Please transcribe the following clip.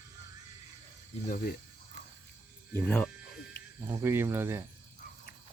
อิ่มแล้วพี่ อิ่มแล้ว โอ้คืออิ่มแล้วเนี่ย